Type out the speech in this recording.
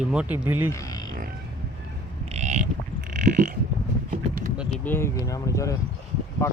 મોટી ભીલી બધી બેસી ગઈ ને હમણાં જરે.